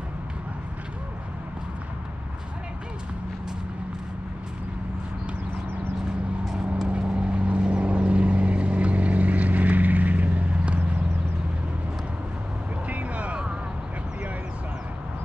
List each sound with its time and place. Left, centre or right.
6.9 s vehicle: right
12.8 s vehicle: right